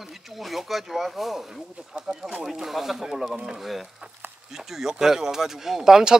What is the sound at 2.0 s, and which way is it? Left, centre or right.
Speech, centre.